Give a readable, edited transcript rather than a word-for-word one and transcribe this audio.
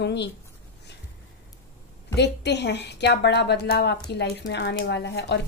होंगी। देखते हैं क्या बड़ा बदलाव आपकी लाइफ में आने वाला है और।